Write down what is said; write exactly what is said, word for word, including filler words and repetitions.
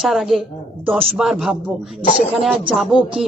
আগে দশবার ভাববো যে সেখানে আর যাবো কি।